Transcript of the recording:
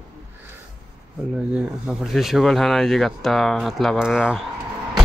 ولا يجي نفر في شغل هنا يجي قطع اطلع برا.